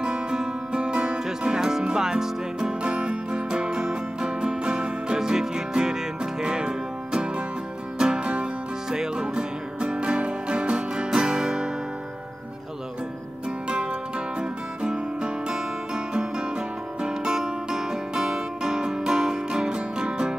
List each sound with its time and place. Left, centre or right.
0.0 s music: centre
2.8 s music: right
13.7 s music: right